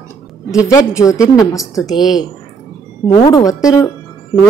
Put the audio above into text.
దివ్యజ్యోతిర్నమస్తుతే. 3 ఒత్తులు.